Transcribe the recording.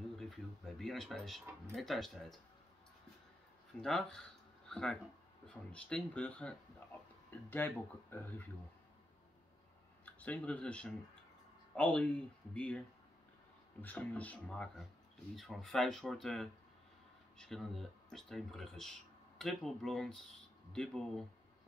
Nieuwe review bij Bier en Spijs met Thuistijd. Vandaag ga ik van Steenbrugge de Abdijbok review. Steenbrugge is een Aldi bier in verschillende smaken. Iets van 5 soorten verschillende Steenbrugges. Triple blond, dubbel.